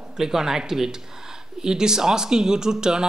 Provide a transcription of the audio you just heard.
Click on activate. It is asking you to turn